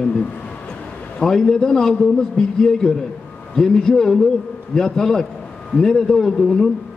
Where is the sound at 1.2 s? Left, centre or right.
Centre.